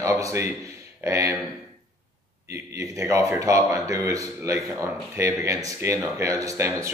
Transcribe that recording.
Obviously, you can take off your top and do it like on tape against skin. Okay, I'll just demonstrate.